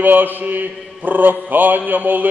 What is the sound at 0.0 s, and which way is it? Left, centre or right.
Mantra, right.